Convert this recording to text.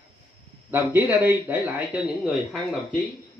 Đồng chí ra đi để lại cho những người thân đồng chí.